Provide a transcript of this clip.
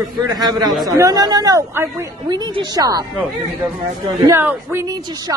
Prefer to have it outside. No, no, no, no. We need to shop. No, no, we need to shop.